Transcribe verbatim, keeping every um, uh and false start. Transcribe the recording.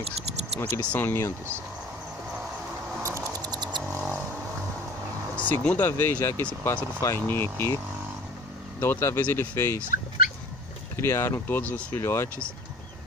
Como é que eles são lindos. Segunda vez já que esse pássaro faz ninho aqui. Da outra vez ele fez. Criaram todos os filhotes.